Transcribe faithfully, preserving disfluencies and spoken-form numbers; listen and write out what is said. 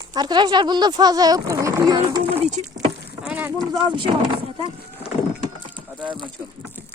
Arkadaşlar bunda fazla yoktur büyük ihtimalle. Bu yarık olmadığı için Aynen. bunda da az bir şey var zaten. Hadi ayarlan çıkalım.